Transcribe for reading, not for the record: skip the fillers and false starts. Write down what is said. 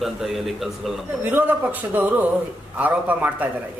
ಅಂತ ಹೇಳಿ ಕೆಲಸಗಳನ್ನ ವಿರೋಧ ಪಕ್ಷದವರು ಆರೋಪ ಮಾಡ್ತಾ ಇದ್ದಾರೆ.